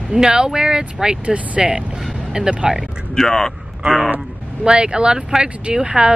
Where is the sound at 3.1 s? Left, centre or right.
Centre.